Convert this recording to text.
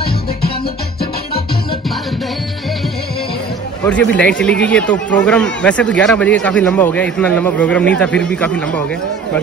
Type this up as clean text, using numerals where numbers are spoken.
और जी अभी लाइट चली गई है तो प्रोग्राम वैसे तो 11 बजे काफ़ी लंबा हो गया, इतना लंबा प्रोग्राम नहीं था फिर भी काफ़ी लंबा हो गया।